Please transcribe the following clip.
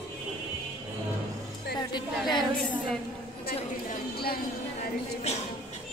Parotid gland.